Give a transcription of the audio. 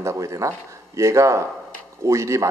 해야 되나? 얘가 오일이.